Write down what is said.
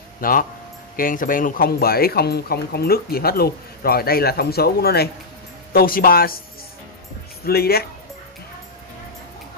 Đó, keng xà beng luôn, không bể, không nước gì hết luôn. Rồi đây là thông số của nó đây, Toshiba Slidex.